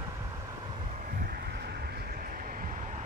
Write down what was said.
(no speech)